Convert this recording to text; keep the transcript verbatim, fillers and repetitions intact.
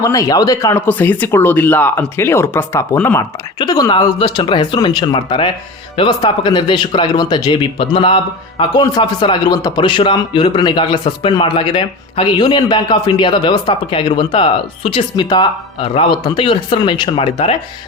ಯಾವುದೇ ಕಾರಣಕ್ಕೂ ಸಹಿಸಿಕೊಳ್ಳೋದಿಲ್ಲ ಅಂತ ಹೇಳಿ ಅವರು ಪ್ರಸ್ತಾಪವನ್ನು ಮಾಡ್ತಾರೆ. ಜೊತೆಗೆ ಒಂದು ನಾಲ್ಕಷ್ಟು ಜನರ ಹೆಸರು ಮೆನ್ಷನ್ ಮಾಡ್ತಾರೆ. ವ್ಯವಸ್ಥಾಪಕ ನಿರ್ದೇಶಕರಾಗಿರುವಂಥ J B Padmanabh, accounts officer ಆಗಿರುವಂಥ ಪರಶುರಾಮ್, ಇವರಿಬ್ಬರನ್ನ ಈಗಾಗಲೇ ಸಸ್ಪೆಂಡ್ ಮಾಡಲಾಗಿದೆ. ಹಾಗೆ union bank of ಇಂಡಿಯಾದ ವ್ಯವಸ್ಥಾಪಕ ಆಗಿರುವಂಥ ಸುಚಿಸ್ಮಿತಾ ರಾವತ್ ಅಂತ ಇವರ ಹೆಸರನ್ನು ಮೆನ್ಷನ್ ಮಾಡಿದ್ದಾರೆ.